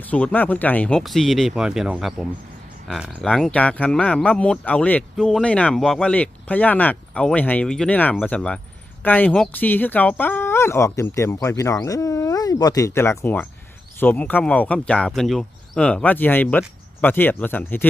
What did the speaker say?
สูตรมาเพิ่นก็ให้64เด้พ่อแม่พี่น้องครับผม หลังจากคันมามุดเอาเลขอยู่ในน้ำบอกว่าเลขพญานาคเอาไว้ให้อยู่ในน้ำว่าซั่นว่าไก่64คือเก่าป้านออกเต็มๆพ่อแม่พี่น้องเอ้ยบ่ถือแต่หลักหัว สมคำเว้าคำจาเพิ่นอยู่ว่าสิให้เบิดประเทศว่าซั่นให้